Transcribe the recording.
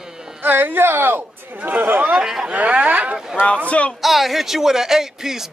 Hey, yo! Round two. I hit you with an 8-piece.